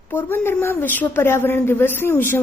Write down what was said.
પોરબંદરમાં વિશ્વ પર્યાવરણ દિવસની ઉજવણી.